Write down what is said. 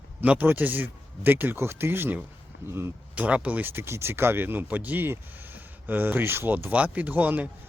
На протязі декількох тижнів трапились такі цікаві, ну, події. Прийшло два підгони.